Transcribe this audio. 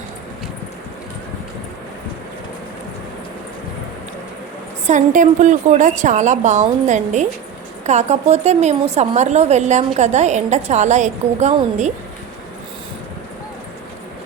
Sun temple కూడా చాలా బాగుందండి. కాకపోతే మేము సమ్మర్లో వెళ్ళాము కదా, ఎండ చాలా ఎక్కువగా ఉంది.